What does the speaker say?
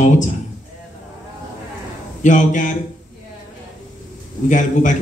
All time. Y'all got it? We got to go back.